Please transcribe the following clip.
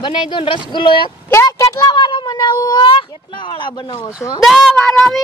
બનાવી દો ને રસગુલ્લો એક. એ કેટલા વાળો બનાવવો? કેટલા વાળા બનાવો છો? 10 વાળો.